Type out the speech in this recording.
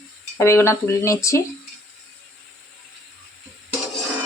এবার এগুলো তুলে নিচ্ছি।